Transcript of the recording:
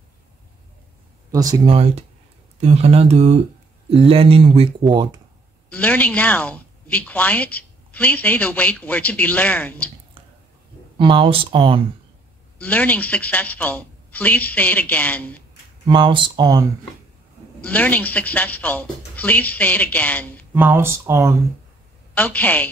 Just ignore it. Then we can now do learning wake word. Learning now. Be quiet. Please say the wake word to be learned. Mouse on. Learning successful. Please say it again. Mouse on. Learning successful. Please say it again. Mouse on. Okay.